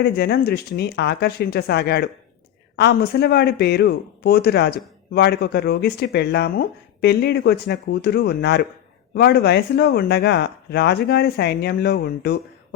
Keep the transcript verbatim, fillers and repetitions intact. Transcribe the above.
జనం దృష్టిని ఆకర్షించసాగాడు. ఆ ముసలివాడి పేరు పోతురాజు. వాడికొక రోగిష్టి పెళ్ళాము, పెళ్ళీడికొచ్చిన కూతురు ఉన్నారు. వాడు వయసులో ఉండగా రాజుగారి సైన్యంలో ఉంటూ.